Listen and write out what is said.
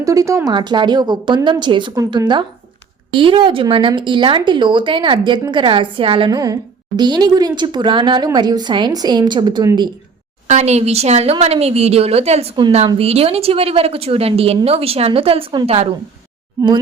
భగవంతుడితో మాట్లాడి ఒక ఒప్పందం చేసుకుంటుందా? ఈరోజు మనం ఇలాంటి లోతైన ఆధ్యాత్మిక రహస్యాలను, దీని గురించి పురాణాలు మరియు సైన్స్ ఏం చెబుతుంది అనే విషయాలను మనం ఈ వీడియోలో తెలుసుకుందాం. వీడియోని చివరి వరకు చూడండి, ఎన్నో విషయాలను తెలుసుకుంటారు.